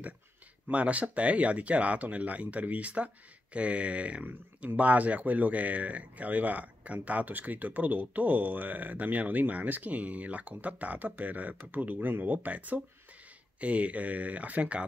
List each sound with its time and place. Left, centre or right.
0.7 s speech: right
4.2 s speech: right